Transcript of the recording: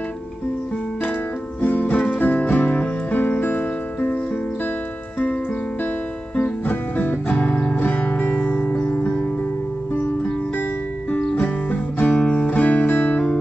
(no speech)